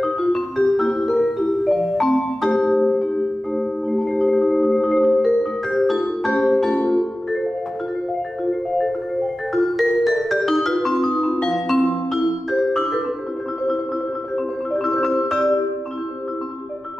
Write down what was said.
(no speech)